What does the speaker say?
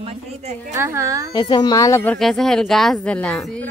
Ajá. Eso es malo porque ese es el gas de la...